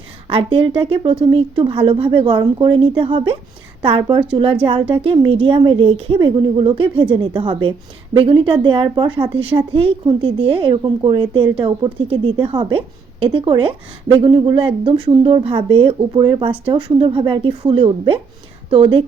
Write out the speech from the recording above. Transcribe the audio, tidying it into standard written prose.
আর তেলটাকে প্রথমে একটু ভালোভাবে গরম করে নিতে হবে। তারপর চুলার জালটাকে মিডিয়ামে রেখে বেগুনিগুলোকে ভেজে নিতে হবে। বেগুনিটা দেওয়ার পর সাথে সাথেই খুন্তি দিয়ে এরকম করে তেলটা উপর থেকে দিতে হবে। এতে করে বেগুনিগুলো একদম সুন্দরভাবে উপরের পাশটাও সুন্দরভাবে আর কি ফুলে উঠবে। তো।